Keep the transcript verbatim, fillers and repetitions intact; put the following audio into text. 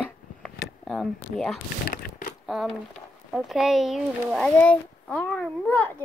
Um, yeah. Um, okay, you ready? I'm ready.